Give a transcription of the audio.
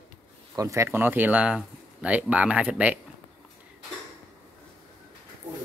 Con phét của nó thì là đấy 32 phét bé.